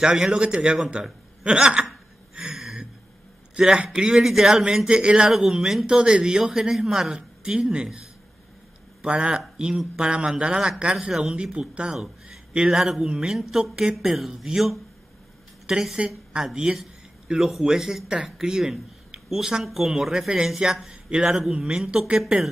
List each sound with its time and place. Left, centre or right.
0.0 s speech: centre
2.5 s a sound: centre
3.5 s speech: centre
5.3 s a man's voice: centre
11.3 s a man's voice: centre
19.2 s a sound: centre
19.6 s speech: centre